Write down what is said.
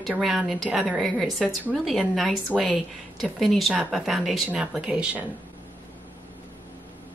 Around into other areas. So it's really a nice way to finish up a foundation application.